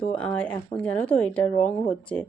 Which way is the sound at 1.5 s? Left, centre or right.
Left.